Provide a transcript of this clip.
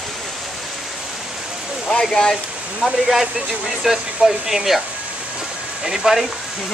All right, guys. How many guys did you research before you came here? Anybody?